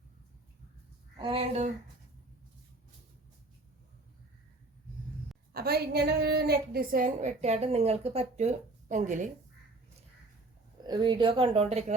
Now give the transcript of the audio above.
അങ്ങനെയുണ്ട്. അപ്പോൾ ഇങ്ങനെ ഒരു നെക്ക് ഡിസൈൻ വെട്ടിയായിട്ട് നിങ്ങൾക്ക് പറ്റുമെങ്കിൽ വീഡിയോ കണ്ടുകൊണ്ടിരിക്കുന്ന.